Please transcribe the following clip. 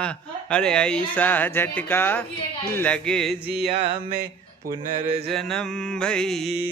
अरे ऐसा झटका लगे जिया में पुनर्जन्म भई।